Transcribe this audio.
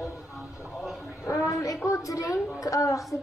Ik wil drinken. Oh, wacht. Ik